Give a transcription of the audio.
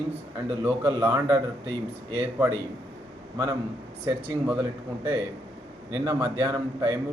And local law and order teams ఏర్పడి మనం searching మొదలెట్టుకుంటే నిన్న మధ్యాహ్నం టైము.